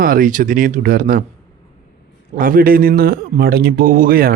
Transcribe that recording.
അറിയിച്ചതിനെ തുടർന്ന് അവിടെ നിന്ന് മടങ്ങിപ്പോവുകയാണ്.